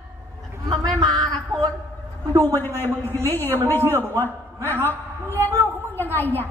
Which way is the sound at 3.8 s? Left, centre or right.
Right.